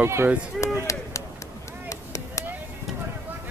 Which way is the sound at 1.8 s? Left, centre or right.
Left.